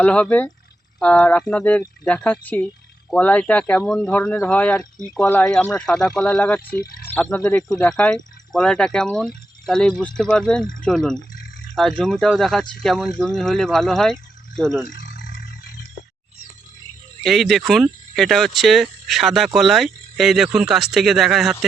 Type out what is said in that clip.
ভালো হবে। আর আপনাদের দেখাচ্ছি কলাইটা কেমন ধরনের হয় আর কি কলাই, আমরা সাদা কলাই লাগাচ্ছি, আপনাদের একটু দেখাই কলাইটা কেমন, তাহলেই বুঝতে পারবেন। চলুন, আর জমিটাও দেখাচ্ছি কেমন জমি হলে ভালো হয়। চলুন, এই দেখুন, এটা হচ্ছে সাদা কলাই। এই দেখুন, কাছ থেকে দেখায় হাতে।